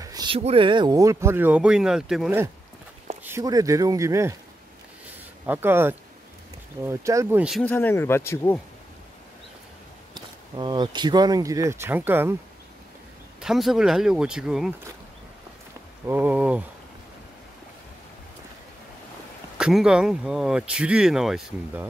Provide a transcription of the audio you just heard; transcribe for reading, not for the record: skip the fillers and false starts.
시골에 5월 8일 어버이날 때문에 시골에 내려온 김에 아까 짧은 심산행을 마치고 귀가하는 길에 잠깐 탐색을 하려고 지금 금강 지류에 나와 있습니다.